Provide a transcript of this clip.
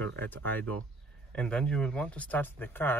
At idle, and then you will want to start the car.